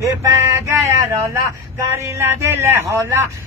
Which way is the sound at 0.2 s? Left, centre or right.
Right.